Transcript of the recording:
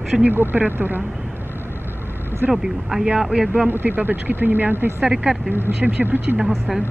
Poprzedniego operatora zrobił, a ja jak byłam u tej babeczki, to nie miałam tej starej karty, więc musiałam się wrócić na hostel.